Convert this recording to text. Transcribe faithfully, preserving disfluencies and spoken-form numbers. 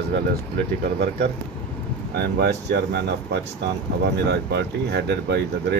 Well as political worker. I am Vice Chairman of Pakistan Awami Raj Party, headed by the great.